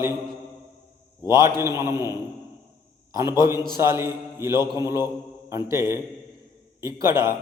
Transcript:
వాటిని మనము అనుభవించాలి ఈ లోకములో అంటే ఇక్కడ.